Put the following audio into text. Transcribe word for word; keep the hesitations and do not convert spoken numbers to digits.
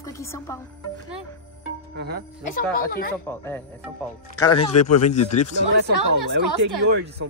Fica aqui em São Paulo, né? Uhum. É São Paulo, né? aqui em São Paulo. É, é São Paulo. Cara, a gente veio pro evento de drift. Não, não é São Paulo, é o interior de São